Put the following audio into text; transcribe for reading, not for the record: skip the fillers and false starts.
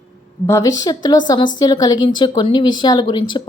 భవిష్యత్తులో సమస్యలు కలిగించే కొన్ని విషయాల గురించి.